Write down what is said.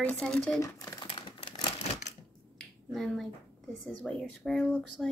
Scented. And then like this is what your square looks like.